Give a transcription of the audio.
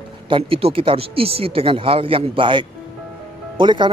Dan itu kita harus isi dengan hal yang baik. Oleh karena